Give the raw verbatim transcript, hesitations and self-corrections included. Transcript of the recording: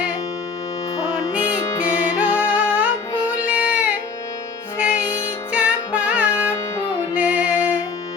ক্ষণিকের ভুলে সেই চাপা ফুলে।